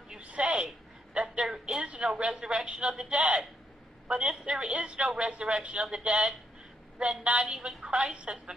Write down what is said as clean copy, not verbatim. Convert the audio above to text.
You say that there is no resurrection of the dead. But if there is no resurrection of the dead, then not even Christ has been